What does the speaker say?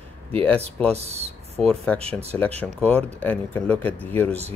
The S plus 4 faction selection card, and you can look at the heroes.